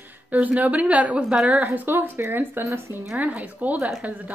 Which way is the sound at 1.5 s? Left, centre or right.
Right.